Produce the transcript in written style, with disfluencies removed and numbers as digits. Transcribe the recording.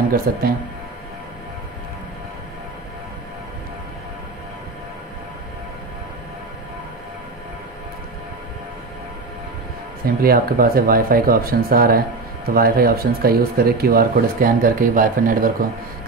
कर सकते हैं। सिंपली आपके पास है वाईफाई का ऑप्शन आ रहा है, तो वाईफाई ऑप्शंस का यूज़ करें, QR code scan करके वाईफाई नेटवर्क को।